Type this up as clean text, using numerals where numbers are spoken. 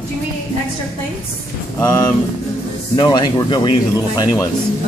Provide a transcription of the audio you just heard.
Do you need extra plates? No, I think we're good. We're gonna use the little tiny ones.